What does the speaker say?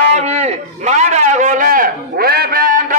ပြီး မှားတာကိုလည်း ဝေဖန်တ